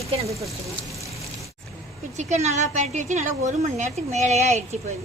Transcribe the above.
சிக்கனை போய் பொரிச்சுக்குவோம். இப்போ சிக்கன் நல்லா பரட்டி வச்சு நல்லா 1 மணி நேரத்துக்கு மேலேயே ஆயிடுச்சு. இப்போ.